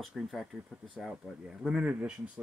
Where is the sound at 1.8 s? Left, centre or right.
Right.